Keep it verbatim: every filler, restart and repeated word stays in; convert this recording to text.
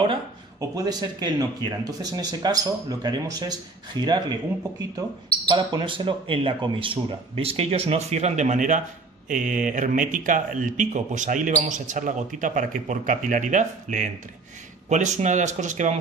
Ahora, o puede ser que él no quiera. Entonces, en ese caso, lo que haremos es girarle un poquito para ponérselo en la comisura. ¿Veis que ellos no cierran de manera eh, hermética el pico? Pues ahí le vamos a echar la gotita para que por capilaridad le entre. ¿Cuál es una de las cosas que vamos